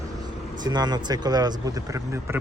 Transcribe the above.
Ціна на цей Колеос буде.